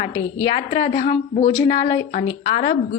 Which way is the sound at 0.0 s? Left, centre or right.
Centre.